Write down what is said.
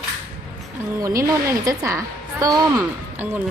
องุ่นนี่รสอะไรนี่จ๊ะจ๋าส้มองุ่น